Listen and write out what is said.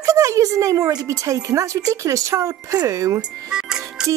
Can that username already be taken? That's ridiculous. Child Pooh.